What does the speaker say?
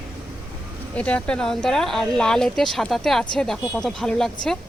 এটা একটা নয়নতারা, আর লাল এতে সাদাতে আছে, দেখো কত ভালো লাগছে।